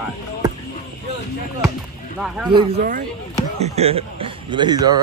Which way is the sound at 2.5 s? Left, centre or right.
Right.